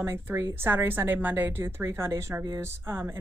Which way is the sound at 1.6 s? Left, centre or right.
Right.